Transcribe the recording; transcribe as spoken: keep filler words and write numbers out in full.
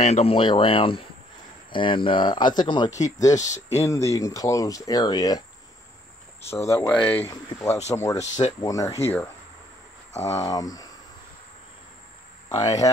Randomly around. And uh, I think I'm gonna keep this in the enclosed area so that way people have somewhere to sit when they're here. Um, I have.